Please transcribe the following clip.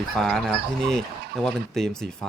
ฟ้านะครับ ที่นี่เรียกว่าเป็นธีมสีฟ้า